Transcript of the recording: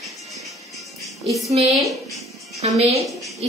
इसमें हमें।